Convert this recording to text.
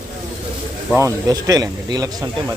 బాగుంది, బెస్టేలేండి. డీలక్స్ అంటే మరి.